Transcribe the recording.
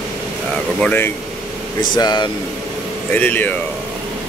Good morning, Christian Edilio.